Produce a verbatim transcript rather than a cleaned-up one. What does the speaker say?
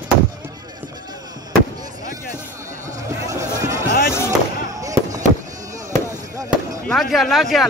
लग गया लग गया।